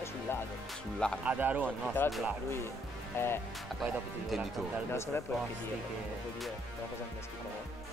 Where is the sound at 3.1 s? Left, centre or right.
Left.